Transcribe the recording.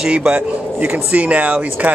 but you can see now he's kind